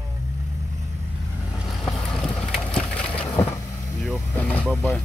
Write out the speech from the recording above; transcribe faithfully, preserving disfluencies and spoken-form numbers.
Ёханый бабай.